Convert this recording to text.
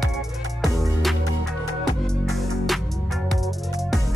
(no speech)